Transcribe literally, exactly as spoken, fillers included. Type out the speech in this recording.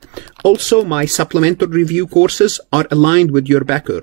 Also, my supplemental review courses are aligned with your Bac.